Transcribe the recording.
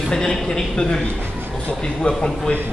Frédéric Éric Tonnelier, consentez-vous à prendre pour époux